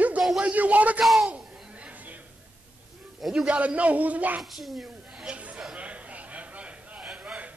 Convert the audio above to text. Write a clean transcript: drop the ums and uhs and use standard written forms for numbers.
You go where you want to go. And you got to know who's watching you.